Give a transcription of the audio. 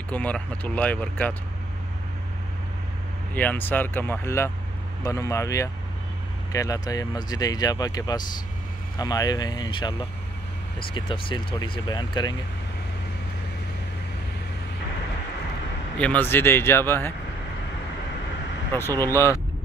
वरहमतुल्लाहि वबरकातुहू। ये अंसार का मोहल्ला बनु मुआविया कहलाता है। ये मस्जिद इजाबा के पास हम आए हुए हैं। इंशाअल्लाह इसकी तफसील थोड़ी सी बयान करेंगे। ये मस्जिद इजाबा है। रसूलुल्लाह।